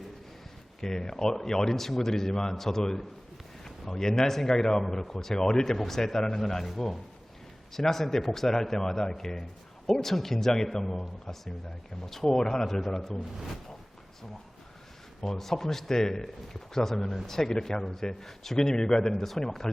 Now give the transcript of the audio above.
이렇게 어린 친구들이지만 저도 옛날 생각이라고 하면 그렇고 제가 어릴 때 복사했다라는 건 아니고 신학생 때 복사를 할 때마다 이렇게 엄청 긴장했던 것 같습니다. 이렇게 뭐 초를 하나 들더라도 그래서 뭐 서품식 때 이렇게 복사 서면은 책 이렇게 하고 이제 주교님 읽어야 되는데 손이 막.